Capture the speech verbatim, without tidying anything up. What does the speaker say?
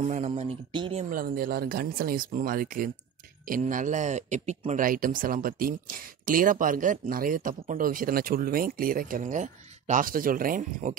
நம்ம நம்ம இன்றைக்கி டிடிஎம்மில் வந்து எல்லோரும் கன்ஸ் எல்லாம் யூஸ் பண்ணுவோம். அதுக்கு என் நல்ல எப்பிக் பண்ணுற ஐட்டம்ஸ் எல்லாம் பற்றி கிளியராக பாருங்கள். நிறைய தப்பு பண்ணுற விஷயத்த நான் சொல்லுவேன், கிளியராக கேளுங்க, லாஸ்ட்டாக சொல்கிறேன். ஓகே.